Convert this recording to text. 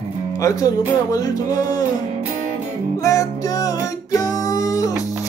I tell you about what you to learn. Let you go.